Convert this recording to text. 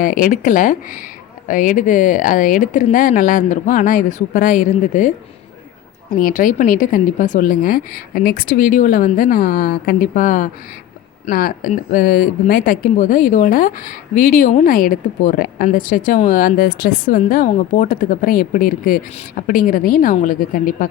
எடுக்கலை. அதை எடுத்திருந்தா நல்லா இருந்திருக்கும். ஆனால் இது சூப்பராக இருந்தது. நீங்கள் ட்ரை பண்ணிவிட்டு கண்டிப்பாக சொல்லுங்கள். நெக்ஸ்ட் வீடியோவில் வந்து நான் கண்டிப்பாக இது மாதிரி தைக்கும்போது இதோட வீடியோவும் நான் எடுத்து போடுறேன். அந்த ஸ்ட்ரெச், அந்த ஸ்ட்ரெஸ் வந்து அவங்க போட்டதுக்கப்புறம் எப்படி இருக்குது அப்படிங்கிறதையும் நான் உங்களுக்கு கண்டிப்பாக.